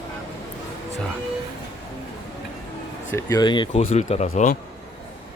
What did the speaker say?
자, 이제 여행의 고수를 따라서.